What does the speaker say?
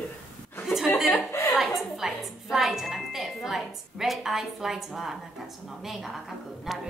飛んでる。 Flights, flights, fly じゃなくて flights。 Red eye flights は、なんかその目が赤くなる。